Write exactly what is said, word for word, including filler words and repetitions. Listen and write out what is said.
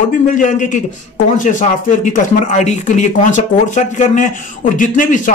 भी मिल जाएंगे कि कौन से सॉफ्टवेयर की customer I D के लिए कौन सा कोड सर्च करना है और जितने भी।